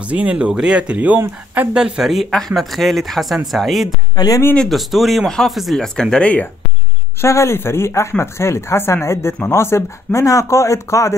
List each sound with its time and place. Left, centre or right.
0.0 s speech: right
1.8 s speech: centre
5.8 s speech: centre
7.2 s speech: left